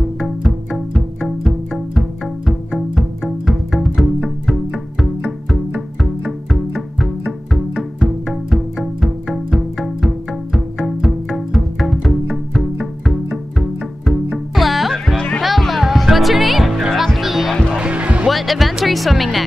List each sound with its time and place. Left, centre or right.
0.2 s music: centre
17.7 s music: right
18.3 s music: centre